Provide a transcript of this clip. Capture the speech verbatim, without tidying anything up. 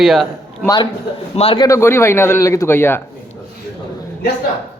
মার্কেটও গরিব ভাই না লাগি তুকাইয়া।